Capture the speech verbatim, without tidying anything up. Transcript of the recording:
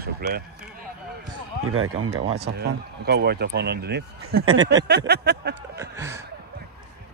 Player. You better go and get white top yeah. on. I got white top on underneath.